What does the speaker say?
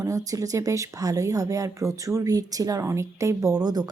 মনে হচ্ছিল যে বেশ ভালোই হবে, আর প্রচুর ভিড় ছিল আর অনেকটাই বড় দোকান।